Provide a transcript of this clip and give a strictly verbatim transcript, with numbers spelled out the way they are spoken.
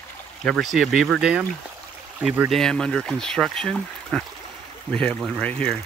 You ever see a beaver dam? Beaver dam under construction. We have one right here.